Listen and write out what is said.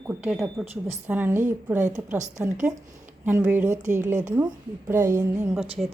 కుట్టేటప్పుడు చూపిస్తానండి. ఇప్పుడైతే ప్రస్తుతానికి నేను వీడియో తీయలేదు, ఇప్పుడే అయ్యింది. ఇంకో చేతి.